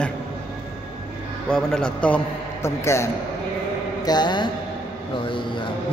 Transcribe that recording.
Qua bên đây là tôm, tôm càng, cá, rồi.